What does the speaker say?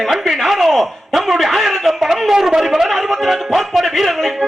அன்பி நானோ நம்மளுடைய 1000 கம்பளம் 100 பரிபலன் 64 போர்ப்படை வீரர்களை.